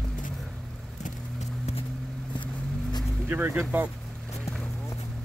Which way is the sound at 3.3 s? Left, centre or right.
Right.